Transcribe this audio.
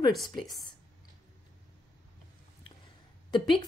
Hundreds place. The big